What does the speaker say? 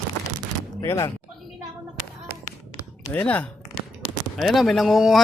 Teka lang. Ayan na. Ayan na, may nangunguha.